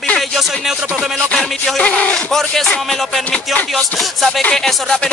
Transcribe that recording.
Vive, yo soy neutro porque me lo permitió Jehová, porque eso me lo permitió Dios. Sabe que eso raperos.